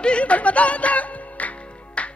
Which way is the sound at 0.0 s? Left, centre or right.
Left.